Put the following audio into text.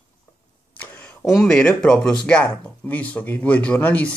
Un vero e proprio sgarbo, visto che i due giornalisti